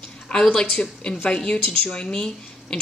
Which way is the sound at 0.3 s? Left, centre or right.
Centre.